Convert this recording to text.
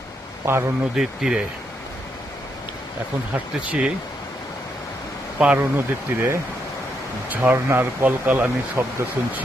পারো নদীর তীরে এখন হাঁটতেছি। পারো নদীর তীরে ঝর্ণার কলকালানি শব্দ শুনছি।